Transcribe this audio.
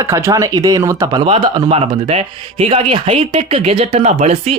ಖಜಾನೆ ಇದೆ ಎನ್ನುವಂತ ಬಲವಾದ ಅನುಮಾನ ಬಂದಿದೆ. ಹೀಗಾಗಿ high tech gadget ಅನ್ನ ಬಳಸಿ.